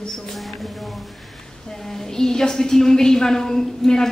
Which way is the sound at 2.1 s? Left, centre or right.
Centre.